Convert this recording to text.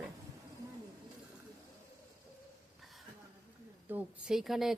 তো সেইখানে।